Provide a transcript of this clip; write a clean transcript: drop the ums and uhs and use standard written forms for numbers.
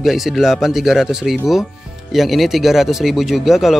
Isi 8 300.000. Yang ini 300.000 juga. Kalau